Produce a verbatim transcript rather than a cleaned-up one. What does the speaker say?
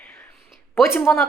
Потім вона.